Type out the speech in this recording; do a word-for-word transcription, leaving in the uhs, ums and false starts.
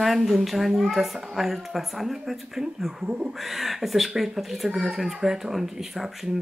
Den Gianni das etwas anders beizubringen. Es ist spät, Patricia gehört ins Bett und ich verabschiede mich.